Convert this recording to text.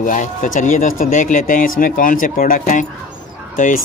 हुआ है। तो चलिए दोस्तों देख लेते हैं इसमें कौन से प्रोडक्ट हैं। तो इस।